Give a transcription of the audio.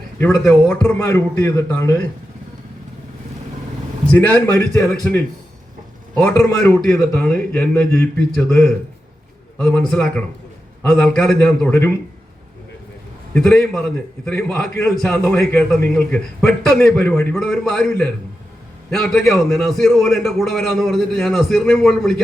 ഇവിടുത്തെ വോട്ടർമാർ വോട്ട് ചെയ്തിട്ടാണ്, സിനാൻ മരിച്ച ഇലക്ഷനിൽ വോട്ടർമാർ വോട്ട് ചെയ്തിട്ടാണ് എന്നെ ജയിപ്പിച്ചത്. അത് മനസ്സിലാക്കണം. അത് തൽക്കാലം ഞാൻ തുടരും. ഇത്രയും പറഞ്ഞ് ഇത്രയും വാക്കുകൾ ശാന്തമായി കേട്ട നിങ്ങൾക്ക് പെട്ടെന്ന് ഈ പരിപാടി ഇവിടെ വരുമ്പോൾ ആരുമില്ലായിരുന്നു. ഞാൻ ഒറ്റയ്ക്കാ വന്നേ. നസീർ പോലും എന്റെ കൂടെ വരാമെന്ന് പറഞ്ഞിട്ട് ഞാൻ നസീറിനെയും പോലും വിളിക്കാൻ.